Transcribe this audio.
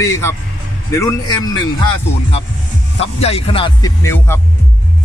ครับ ในรุ่น M150 ครับ sub ใหญ่ขนาด 10 นิ้วครับ